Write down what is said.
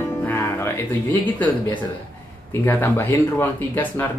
Nah, kalau E7-nya gitu biasa tuh. Tinggal tambahin ruang 3 senar.